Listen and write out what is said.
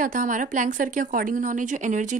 था हमारा Planck sir के अकॉर्डिंग उन्होंने जो एनर्जी।